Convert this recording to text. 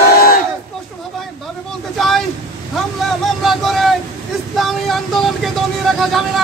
স্পষ্টভাবে বলতে চাই, হামলা মামলা করে ইসলামী আন্দোলনকে দমিয়ে রাখা যাবে না।